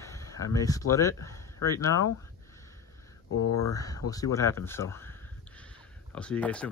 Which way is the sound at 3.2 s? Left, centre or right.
Left.